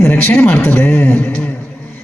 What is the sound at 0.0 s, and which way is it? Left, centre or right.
A woman's voice, left.